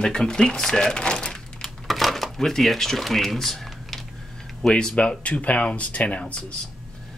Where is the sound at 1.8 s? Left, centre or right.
Centre.